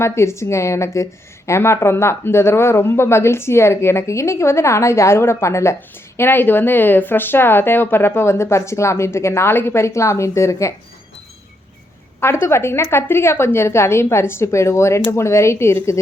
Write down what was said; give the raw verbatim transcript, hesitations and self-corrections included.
ஏமாத்திருச்சுங்க எனக்கு. ஏமாற்றம் தான். இந்த தடவை ரொம்ப மகிழ்ச்சியாக இருக்குது எனக்கு. இன்றைக்கி வந்து நான் ஆனால் இதை அறுவடை பண்ணலை. ஏன்னா இது வந்து ஃப்ரெஷ்ஷாக தேவைப்படுறப்ப வந்து பறிச்சுக்கலாம் அப்படின்ட்டு இருக்கேன். நாளைக்கு பறிக்கலாம் அப்படின்ட்டு இருக்கேன். அடுத்து பார்த்திங்கன்னா கத்திரிக்காய் கொஞ்சம் இருக்குது, அதையும் பறிச்சுட்டு போயிடுவோம். ரெண்டு மூணு வெரைட்டி இருக்குது.